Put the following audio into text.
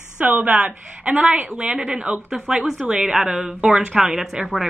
So bad. And then I landed in Oak. The flight was delayed out of Orange County. That's the airport I